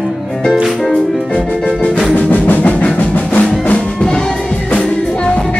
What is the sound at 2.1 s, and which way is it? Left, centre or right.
Music, left.